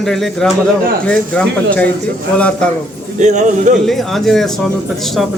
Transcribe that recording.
ಹಳ್ಳಿ ಗ್ರಾಮದ ಒಕ್ಲೆ ಗ್ರಾಮ ಪಂಚಾಯಿತಿ, ಕೋಲಾರ ತಾಲೂಕು. ಇಲ್ಲಿ ಆಂಜನೇಯ ಸ್ವಾಮಿ ಪ್ರತಿಷ್ಠಾಪನೆ.